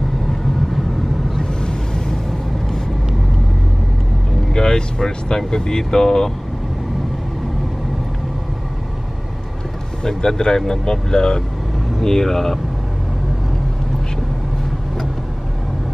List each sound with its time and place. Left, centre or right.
1.3 s a sound: centre
4.5 s speech: centre
10.0 s speech: centre